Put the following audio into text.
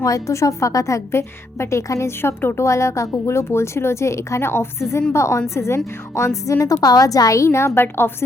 হয়তো সব ফাঁকা থাকবে, বাট এখানে সব টোটোওয়ালা কাকুগুলো বলছিল যে এখানে অফ সিজন বা on season, on সিজনে তো পাওয়া যায়ই না, বাট অফ।